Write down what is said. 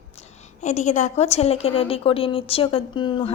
এদিকে দেখো ছেলেকে রেডি করিয়ে নিচ্ছি, ওকে।